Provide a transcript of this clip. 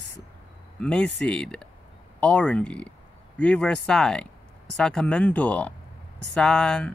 Merced, Orange, Riverside, Sacramento, San.